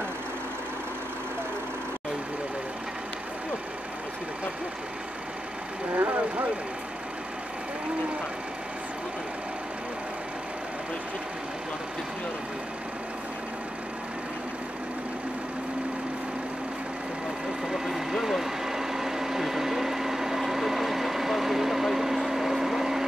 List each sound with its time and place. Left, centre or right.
5.9 s vehicle: right
17.6 s blender: centre